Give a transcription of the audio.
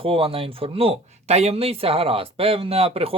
Прихована інформація. Ну, таємниця гаразд, певна прихована.